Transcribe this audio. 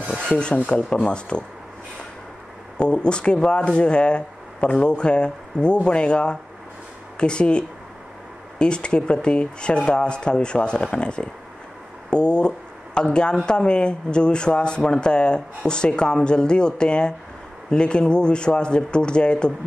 शिव संकल्पमस्तु। और उसके बाद जो है परलोक है, वो बनेगा किसी इष्ट के प्रति श्रद्धा, आस्था, विश्वास रखने से। और अज्ञानता में जो विश्वास बनता है उससे काम जल्दी होते हैं, लेकिन वो विश्वास जब टूट जाए तो।